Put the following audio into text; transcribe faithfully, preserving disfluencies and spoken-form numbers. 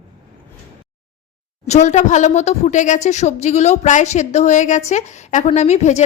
ঝোলটা ভালো মতো ফুটে গেছে, সবজিগুলোও প্রায় সেদ্ধ হয়ে গেছে। এখন আমি ভেজে